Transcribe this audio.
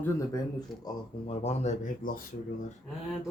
Diyorsun da benim de çok ahım var. Bana da hep laf söylüyorlar. He.